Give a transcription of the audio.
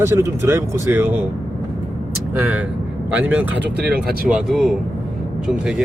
사실은 좀 드라이브 코스예요. 예. 아니면 가족들이랑 같이 와도 좀 되게.